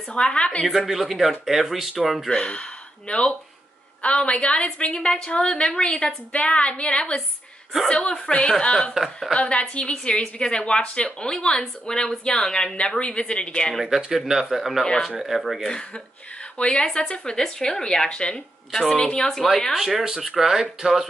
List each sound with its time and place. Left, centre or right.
0.1 s a woman's voice: left
0.7 s speech: centre
2.2 s a woman's voice: centre
8.3 s a woman's voice: left
8.9 s speech: centre
9.4 s a woman's voice: left
13.0 s a woman's voice: left
13.8 s speech: centre
15.6 s a woman's voice: centre
18.9 s a woman's voice: left
19.7 s speech: centre